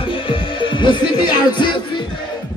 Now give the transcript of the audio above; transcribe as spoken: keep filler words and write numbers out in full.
You see B R T?